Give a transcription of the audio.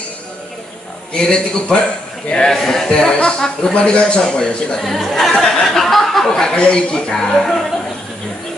Kirit iku bedes. Rupane kayak sapa ya sih tadi? Oh, gak kayak iki kan.